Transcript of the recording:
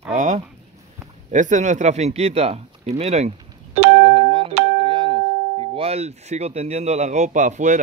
Ah, esta es nuestra finquita. Y miren, para los hermanos ecuatorianos, igual sigo tendiendo la ropa afuera.